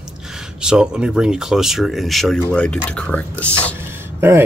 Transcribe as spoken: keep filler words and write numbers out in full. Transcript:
So let me bring you closer and show you what I did to correct this. All right.